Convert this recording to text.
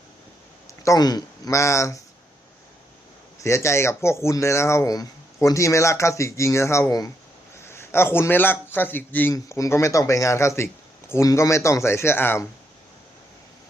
ต้องมา เสียใจกับพวกคุณเลยนะครับผม คนที่ไม่รักคลาสสิกจริงนะครับผม ถ้าคุณไม่รักคลาสสิกจริง คุณก็ไม่ต้องไปงานคลาสสิก คุณก็ไม่ต้องใส่เสื้ออาร์ม